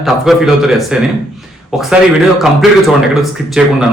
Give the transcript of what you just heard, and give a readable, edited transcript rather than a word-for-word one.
టఫ్గా ఫీల్ అవుతారు ఎస్సేని. ఒకసారి ఈ వీడియో కంప్లీట్గా చూడండి, ఎక్కడ స్కిప్ చేయకుండా.